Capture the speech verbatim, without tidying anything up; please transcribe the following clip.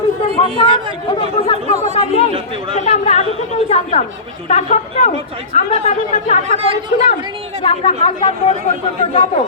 ভাষা ওদের বোঝার ক্ষমতা নেই, সেটা আমরা আগে থেকেই জানতাম। তা সত্ত্বেও আমরা তাদের কাছে আশা করেছিলাম যে আমরা হালদার মোড় পর্যন্ত যাব।